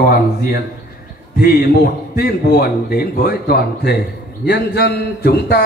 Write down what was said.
Toàn diện thì một tin buồn đến với toàn thể nhân dân chúng ta.